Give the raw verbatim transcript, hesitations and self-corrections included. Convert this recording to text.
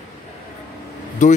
Dois.